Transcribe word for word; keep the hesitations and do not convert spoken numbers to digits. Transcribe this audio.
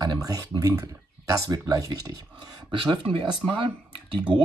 einem rechten Winkel. Das wird gleich wichtig. Beschriften wir erstmal die